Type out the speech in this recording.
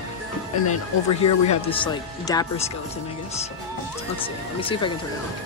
And then over here we have this like dapper skeleton, I guess. Let's see. Let me see if I can turn it on.